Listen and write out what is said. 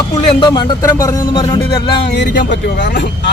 പുള്ളി എന്തോ മണ്ടത്തരം പറഞ്ഞെന്ന് പറഞ്ഞുകൊണ്ട് ഇതെല്ലാം അംഗീകരിക്കാൻ പറ്റുമോ? കാരണം